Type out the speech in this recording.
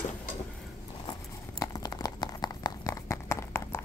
(no speech)